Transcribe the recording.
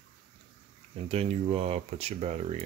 And then you put your battery